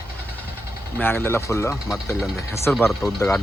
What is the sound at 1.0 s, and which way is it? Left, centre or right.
Speech, centre.